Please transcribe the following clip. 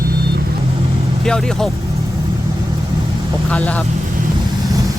เที่ยวที่6 6คันแล้วครับ